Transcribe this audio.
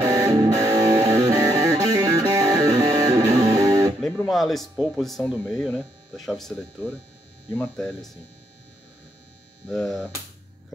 Lembra uma Les Paul, posição do meio, né? Da chave seletora. E uma tele, assim.